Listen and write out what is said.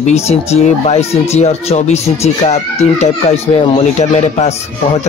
20 इंची, 22 इंची और 24 इंची का 3 टाइप का इसमें मॉनिटर मेरे पास पहुंच।